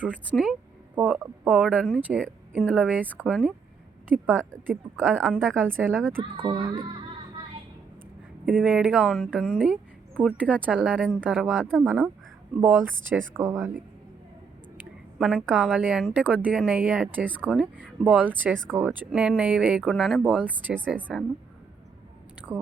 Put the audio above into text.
ఫ్రూట్స్ని పౌడర్ని ఇందులో వేసుకొని అంతా కలిసేలాగా తిప్పుకోవాలి. ఇది వేడిగా ఉంటుంది. పూర్తిగా చల్లారిన తర్వాత మనం బాల్స్ చేసుకోవాలి. మనకు కావాలి అంటే కొద్దిగా నెయ్యి యాడ్ చేసుకొని బాల్స్ చేసుకోవచ్చు. నేను నెయ్యి వేయకుండానే బాల్స్ చేసేసాను.